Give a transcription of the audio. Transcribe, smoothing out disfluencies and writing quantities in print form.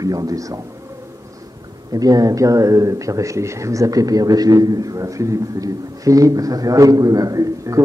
Puis en décembre. Eh bien, Pierre Bachelet, je vais vous appeler Pierre Bachelet. Philippe. Philippe. Mais ça fait rien, vous pouvez m'appeler.